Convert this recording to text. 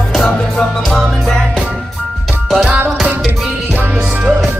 Loving from my mom and dad, but I don't think they really understood.